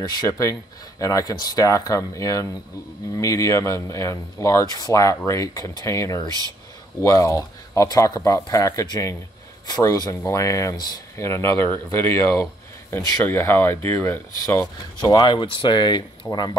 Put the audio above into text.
Shipping, and I can stack them in medium and large flat rate containers well. I'll talk about packaging frozen glands in another video and show you how I do it. So I would say when I'm